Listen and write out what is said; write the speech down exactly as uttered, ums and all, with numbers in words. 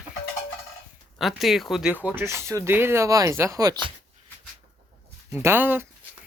А ти куди хочеш сюди? Давай, заходь. Да.